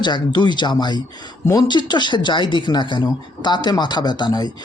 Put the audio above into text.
যাক দুই জামাই, মনচিত্র সে যাই দিক না কেন তাতে মাথা ব্যথা নয়।